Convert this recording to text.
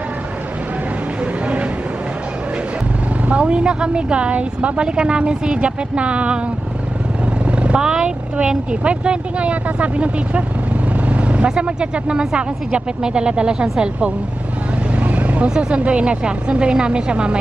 Pauwi na kami, guys. Babalikan namin si Japet ng 5:20. 5:20 nga yata sabi ng teacher. Basta magchat-chat naman sa akin si Japet, may dala-dala siyang cellphone. Kung susunduin na siya, sunduin namin siya mamaya.